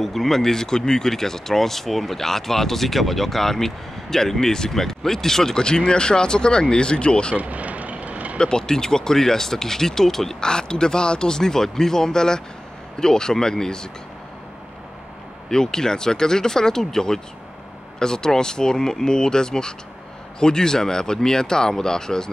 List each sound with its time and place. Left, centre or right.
0.0 s speech: centre; by 7.3 s left
7.3 s vehicle: right
8.4 s speech: centre
15.5 s speech: centre